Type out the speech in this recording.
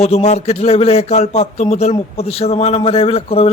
പൊതുമാർക്കറ്റിലെ വിലയേക്കാൾ 10 മുതൽ 30% വരെ വിലക്കുറവിൽ.